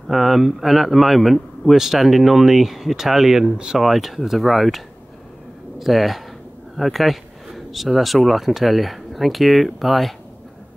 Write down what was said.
And at the moment we're standing on the Italian side of the road there. Okay, so that's all I can tell you. Thank you, bye.